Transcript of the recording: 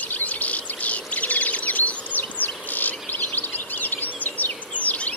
(no speech)